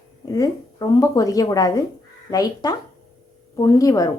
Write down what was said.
இது ரொம்ப கொதிக்கக்கூடாது, லைட்டாக பொங்கி வரும்.